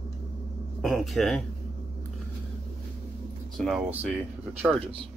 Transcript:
Okay. So now we'll see if it charges.